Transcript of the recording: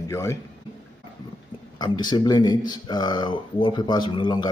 Enjoy. I'm disabling it. Wallpapers will no longer